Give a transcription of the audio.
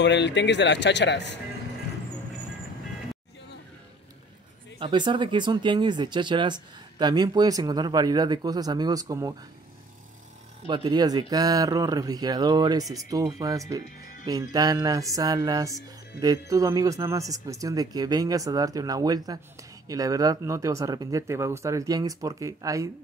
Sobre el tianguis de las chácharas. A pesar de que es un tianguis de chácharas, también puedes encontrar variedad de cosas, amigos, como baterías de carro, refrigeradores, estufas, ventanas, salas, de todo, amigos. Nada más es cuestión de que vengas a darte una vuelta y la verdad no te vas a arrepentir, te va a gustar el tianguis porque hay